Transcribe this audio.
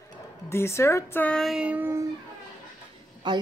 Dessert time! I